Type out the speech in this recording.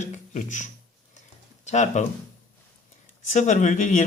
43. Çarpalım. 0,20.